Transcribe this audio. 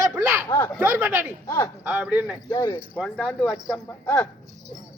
பிள்ளை சோறு கொண்டாடி அப்படின்னு. சரி. கொண்டாந்து வச்சம்பா.